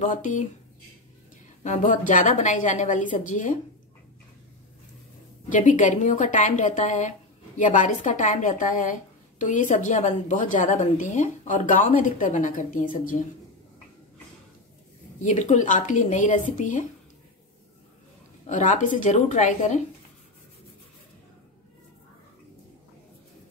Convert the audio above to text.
बहुत ज़्यादा बनाई जाने वाली सब्जी है। जब भी गर्मियों का टाइम रहता है या बारिश का टाइम रहता है तो ये सब्जियां बहुत ज़्यादा बनती हैं और गांव में अधिकतर बना करती हैं सब्जियां। ये बिल्कुल आपके लिए नई रेसिपी है और आप इसे ज़रूर ट्राई करें।